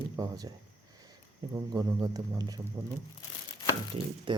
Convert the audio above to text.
পাওয়া যায় এবং গুণগত মানসম্পন্ন এটি।